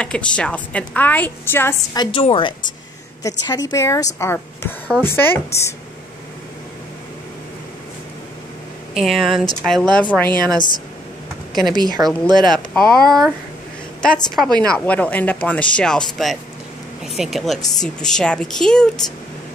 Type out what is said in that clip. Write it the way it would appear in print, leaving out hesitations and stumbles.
Second shelf, and I just adore it. The teddy bears are perfect. And I love Ryanna's gonna be her lit up R. That's probably not what'll end up on the shelf, but I think it looks super shabby cute.